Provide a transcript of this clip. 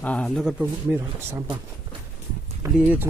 नगर प्रमुख मेयर साम्पाङ ले।